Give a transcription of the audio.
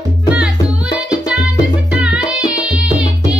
माँ सूरज चांद सितारे।